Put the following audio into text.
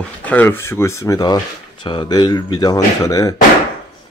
타일 붙이고 있습니다. 자, 내일 미장하기 전에.